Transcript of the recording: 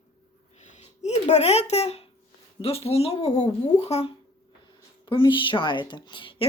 І берете до слонового вуха, поміщаєте.